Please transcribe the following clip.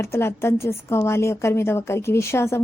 అర్థం చేసుకోవాలి. ఒకరి మీద ఒకరికి విశ్వాసం.